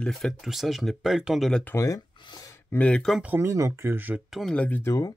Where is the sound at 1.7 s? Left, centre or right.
Left.